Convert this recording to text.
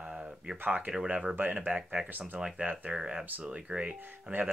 your pocket or whatever, but in a backpack or something like that, they're absolutely great. And they have that.